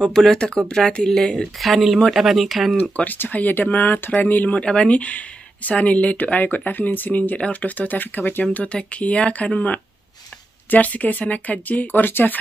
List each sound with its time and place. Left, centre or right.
0.1 s speech: centre
2.8 s speech: left
4.6 s speech: left
7.3 s speech: left
7.7 s speech: left
8.7 s speech: left